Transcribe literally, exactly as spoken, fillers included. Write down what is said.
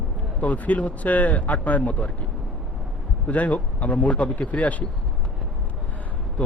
তবে ফিল হচ্ছে আট নয়ের মতো আর কি। তো যাই হোক, আমরা মূল টপিকে ফিরে আসি। তো।